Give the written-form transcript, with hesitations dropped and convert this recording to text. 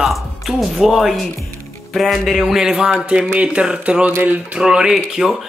Tu vuoi prendere un elefante e mettertelo dentro l'orecchio?